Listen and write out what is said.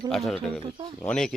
18 টাকা বেচছি অনেক।